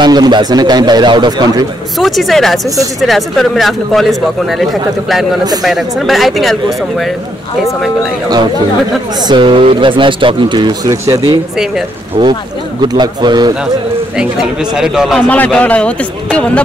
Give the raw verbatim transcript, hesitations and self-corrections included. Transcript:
Plan गर्नु भएको छैन कहीँ बाहिर, out of country? सोची चाहिँ रहेको छु, सोची चाहिँ रहेको छु, तर मेरो आफ्नो कलेज भएको हुनाले ठ्याक्क त्यो प्लान गर्न चाहिँ पाइरहेको छैन, but I think I'll go somewhere केही समयको लागि। Okay, so it was nice talking to you, Suraksha the. Same here. Hope good luck for Thank you. साह्रै डर लाग्छ। मलाई डर लाग्यो, त्यस त्योभन्दा।